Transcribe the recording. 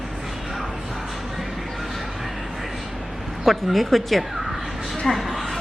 กดอย่างนี้คือเจ็บ ใช่ค่ะ